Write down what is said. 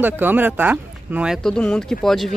Câmara, tá? Não é todo mundo que pode vir.